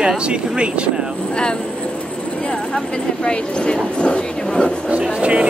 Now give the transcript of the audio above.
Yeah, so you can reach now. Yeah, I haven't been here for ages since Junior Rocks. Since Junior.